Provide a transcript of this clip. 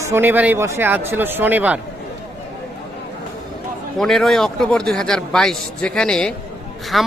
শনিবারেই বসে, আজ ছিল শনিবার 15ই অক্টোবর 2022, যেখানে।